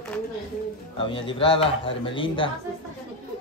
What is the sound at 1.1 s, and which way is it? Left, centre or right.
Speech, centre.